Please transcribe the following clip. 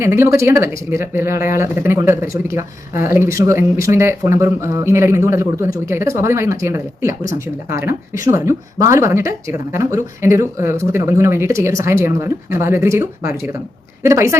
എന്തെങ്കിലുമൊക്കെ ചെയ്യേണ്ടതല്ലേ? ശരി, വിരലടയാള വിദഗ്ധനെ കൊണ്ട് അത് പരിശോധിക്കുക, അല്ലെങ്കിൽ വിഷ്ണുവിന്റെ ഫോൺ നമ്പറും ഇമെയിൽ ഐഡിയും എന്തുകൊണ്ട് അതിൽ കൊടുത്തു എന്ന് ചോദിക്കുക, ഇതൊക്കെ സ്വാഭാവികമായും ചെയ്യേണ്ടതല്ലേ? ഇല്ല, ഒരു സംശയമില്ല. കാരണം വിഷ്ണു പറഞ്ഞു, ബാലു പറഞ്ഞിട്ട് ചെയ്തതാണ്. കാരണം എന്റെ ഒരു സുഹൃത്തിനോ ബന്ധുവിനോ വേണ്ടിയിട്ട് ഒരു സഹായം ചെയ്യണമെന്ന് പറഞ്ഞു. അങ്ങനെ ബാലു എഗ്രി ചെയ്തു, ബാലു ചെയ്തു തന്നു. ഇതിന്റെ പൈസ.